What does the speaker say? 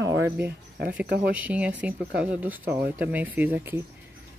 Orbia. Ela fica roxinha assim por causa do sol. Eu também fiz aqui.